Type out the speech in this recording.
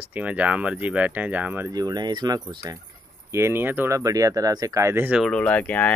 मस्ती में जहाँ मर्जी बैठे, जहाँ मर्जी उड़ें, इसमें खुश हैं। ये नहीं है थोड़ा बढ़िया तरह से कायदे से उड़ उड़ा के आए।